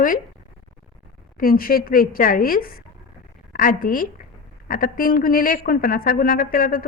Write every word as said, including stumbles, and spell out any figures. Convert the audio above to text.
होईल तीनशे त्रेचाळीस अधिक, आता तीन गुणिले एकोणपन्नास हा गुणाकार केला तर.